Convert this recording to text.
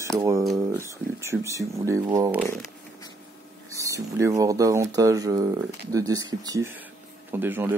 Sur YouTube si vous voulez voir davantage de descriptifs. Attendez, j'enlève.